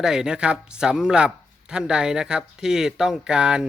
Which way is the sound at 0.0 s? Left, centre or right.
Centre.